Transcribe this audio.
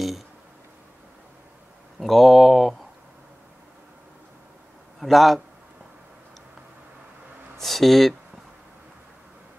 五、六、七。